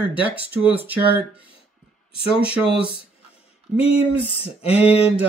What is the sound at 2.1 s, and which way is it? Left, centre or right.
Speech, left.